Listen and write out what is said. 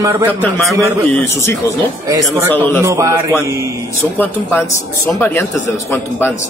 Marvel. Captain Marvel y sus hijos, ¿no? Es que han usado son Quantum Bands, son variantes de los Quantum Bands.